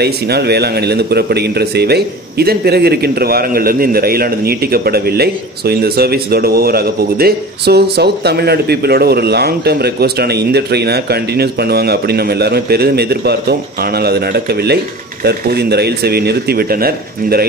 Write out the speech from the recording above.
கடைசி நாள் வேளாங்கண்ணிலிருந்து புறப்படுகின்ற சேவை. இதன் பிறகு இருக்கின்ற வாரங்களிலிருந்து இந்த ரயிலானது நீட்டிக்கப்படவில்லை. ஸோ இந்த சர்வீஸ் இதோட ஓவராக போகுது. ஸோ சவுத் தமிழ்நாடு பீப்புளோட ஒரு லாங் டேர்ம் ரெக்வஸ்டான இந்த ட்ரெயினை கண்டினியூஸ் பண்ணுவாங்க அப்படின்னு நம்ம எல்லாருமே பெரிதும் எதிர்பார்த்தோம். ஆனால் அது நடக்கவில்லை. தற்போது இந்த ரயில் சேவையை நிறுத்திவிட்டனர். இந்த ரயில்